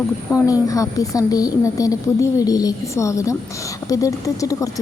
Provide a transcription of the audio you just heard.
Good morning, happy Sunday. ഇന്നത്തെ എന്റെ പുതിയ വീഡിയോയിലേക്ക് സ്വാഗതം. അപ്പോൾ ഇതെടുത്ത് വെച്ചിട്ട് കുറച്ച്